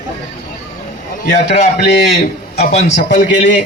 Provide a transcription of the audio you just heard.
यात्रा आपली आपण सफल केली.